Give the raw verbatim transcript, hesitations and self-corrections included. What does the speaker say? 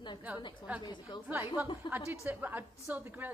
No, because the next one's okay. musical. Play. Well, I did. Say, I saw the.